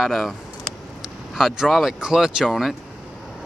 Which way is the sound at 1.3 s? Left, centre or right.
Centre.